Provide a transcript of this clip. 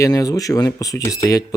Я не озвучив, вони по суті стоять по